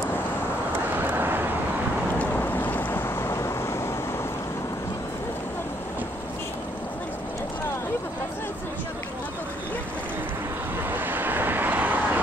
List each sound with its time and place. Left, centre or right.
0.9 s vehicle: right
2.1 s boat: left
10.8 s vehicle: right